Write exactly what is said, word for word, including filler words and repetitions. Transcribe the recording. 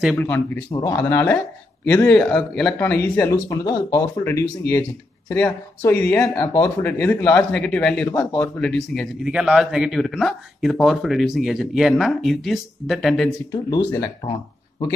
Stable configuration வரும். அதனால எது எலக்ட்ரானை ஈஸியாக லூஸ் பண்ணுதோ அது powerful reducing agent, சரியா? ஸோ இது ஏன் பவர்ஃபுல், எதுக்கு large negative value இருக்கோ அது powerful reducing agent. இதுக்கு ஏன் லார்ஜ் நெகட்டிவ் இருக்குன்னா இது powerful reducing agent. ஏன்னா it is the tendency to lose electron. Okay.